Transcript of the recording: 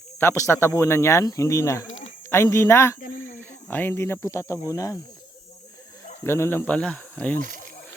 Tapos tatabunan yan? Hindi na. Ay, hindi na. Ay, hindi na po tatabunan. Ganun lang pala. Ayun.